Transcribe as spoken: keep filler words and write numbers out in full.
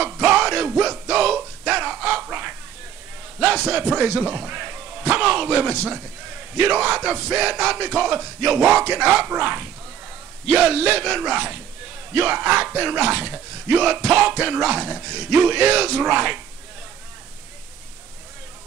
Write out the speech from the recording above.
God is with those that are upright. Let's say praise the Lord. Come on with me, say. You don't have to fear nothing because you're walking upright. You're living right. You're acting right. You're talking right. You is right.